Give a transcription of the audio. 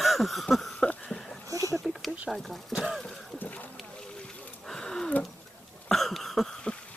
Look at the big fish I got.